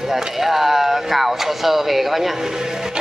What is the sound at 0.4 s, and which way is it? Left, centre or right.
Speech, centre.